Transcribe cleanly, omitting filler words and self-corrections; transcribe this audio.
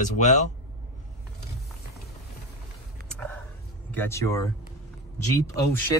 As well. You got your Jeep oh shit.